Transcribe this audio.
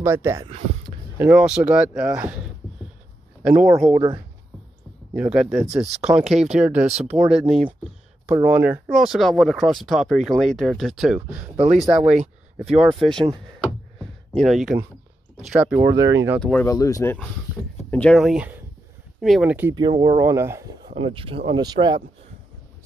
About that. And it also got an oar holder. You know, got it's concaved here to support it, and you put it on there. It also got one across the top here you can lay it there too. But at least that way, if you are fishing, you know, you can strap your oar there and you don't have to worry about losing it. And generally, you may want to keep your oar on a strap.